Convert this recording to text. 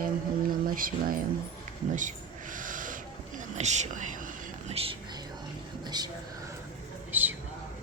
ओम नमः शिवाय, ओम नमः शिवाय, नमः शिवाय, नमः शिवाय, नमः शिवाय, नमः शिवाय.